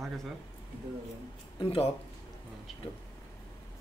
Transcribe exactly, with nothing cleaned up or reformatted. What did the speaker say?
حاجة sir? Top.